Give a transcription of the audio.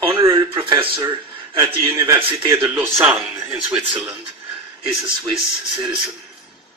Honorary professor at the Université de Lausanne in Switzerland. He's a Swiss citizen.